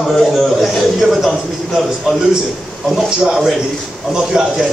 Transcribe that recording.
Very nervous. What the hell have you ever done for me to be nervous? I lose it. I knocked you out already. I'll knock you out again.